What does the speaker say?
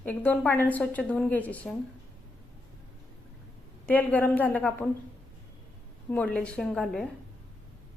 एक दोन पाण्याने स्वच्छ धुवून घ्यायची शेंग. तेल गरम झालं का आपण मोडलेली शेंग घालूया.